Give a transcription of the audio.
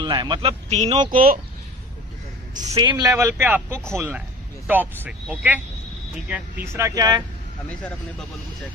है, मतलब तीनों को सेम लेवल पे आपको खोलना है टॉप से। ओके ठीक है। तीसरा क्या है? हमें सर अपने बबल को चेक।